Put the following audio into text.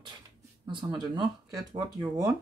Was haben wir denn noch? Get What You Want.